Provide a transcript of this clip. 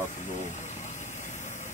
Possible.